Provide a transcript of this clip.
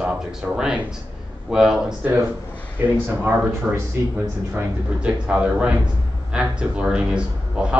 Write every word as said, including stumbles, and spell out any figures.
Objects are ranked. Well, instead of getting some arbitrary sequence and trying to predict how they're ranked, active learning is, well, how